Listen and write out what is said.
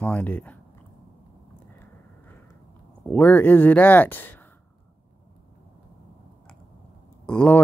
Find it. Where is it at? Lord.